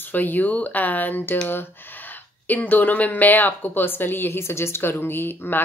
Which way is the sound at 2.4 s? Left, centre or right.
Left.